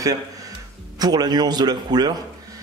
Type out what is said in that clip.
Faire pour la nuance de la couleur.